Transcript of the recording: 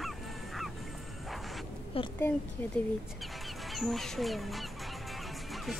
Картинки, дивіться, машини.